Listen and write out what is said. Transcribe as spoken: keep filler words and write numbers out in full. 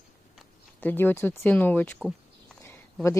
Тоді оцю циновочку. Води.